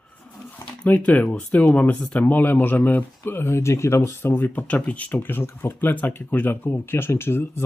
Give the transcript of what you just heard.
No i tył. Z tyłu mamy system MOLLE. Możemy dzięki temu systemowi podczepić tą kieszonkę pod plecak, jakąś dodatkową kieszeń, czy